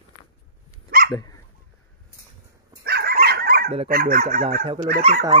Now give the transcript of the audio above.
Đây. Đây là con đường chạy dài theo cái lô đất chúng ta.